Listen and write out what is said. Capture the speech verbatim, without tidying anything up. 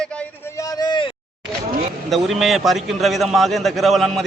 கைது செய்யாதே. இந்த உரிமையை பறிக்கின்ற விதமாக இந்த கிரவல் அனுமதி.